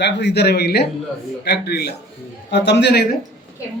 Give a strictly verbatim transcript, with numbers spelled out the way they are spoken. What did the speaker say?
Doctor ಇದ್ದಾರೆ ಇವಾಗ ಇಲ್ಲಿ? ಡಾಕ್ಟರ್ ಇಲ್ಲ. ಆ, ತಮ್ದೇನಾಗಿದೆ?